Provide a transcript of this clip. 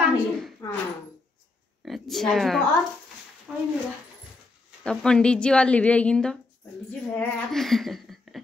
अच्छा, तो पंडित जी वाली भी आएगी तो। पंडित जी है।